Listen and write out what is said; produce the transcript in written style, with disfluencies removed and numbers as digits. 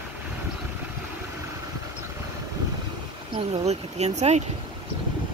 We'll go look at the inside.